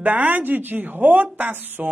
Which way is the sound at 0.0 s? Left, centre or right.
Right.